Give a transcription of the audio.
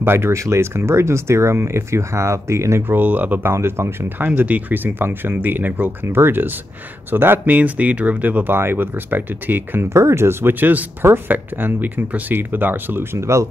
By Dirichlet's convergence theorem, if you have the integral of a bounded function times a decreasing function, the integral converges. So that means the derivative of I with respect to t converges, which is perfect, and we can proceed with our solution development.